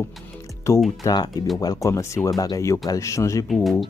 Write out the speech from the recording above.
To ou ta, ebyen ou pral kòmanse wè bagay yo pral chanje pou ou.